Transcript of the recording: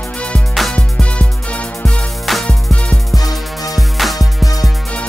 (no speech)